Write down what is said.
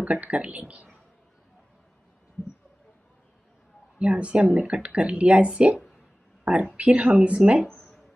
Cut कर लेंगे। यहाँ से हमने कट कर लिया इसे, और फिर हम इसमें।